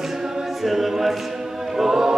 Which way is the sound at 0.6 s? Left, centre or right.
Centre.